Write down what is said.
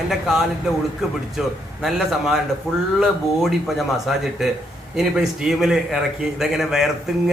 എൻ്റെ കാലിൻ്റെ ഉളുക്ക് പിടിച്ചു, നല്ല സമാധാനമുണ്ട്. ഫുള്ള് ബോഡി ഇപ്പം ഞാൻ മസാജ് ഇട്ട് ഇനിയിപ്പോൾ ഈ സ്റ്റീമിൽ ഇറക്കി ഇതെങ്ങനെ വേർത്തിങ്ങനെ.